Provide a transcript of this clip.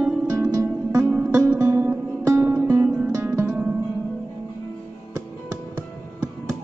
(no speech)